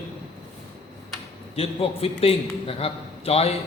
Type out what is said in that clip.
ยึดพวก fitting นะครับจอย